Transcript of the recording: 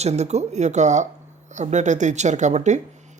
ఈ యొక్క అప్డేట్ అయితే ఇచ్చారు కాబట్టి.